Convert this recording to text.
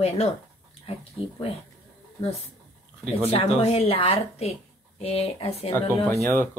Bueno, aquí pues nos echamos el arte haciendo acompañados.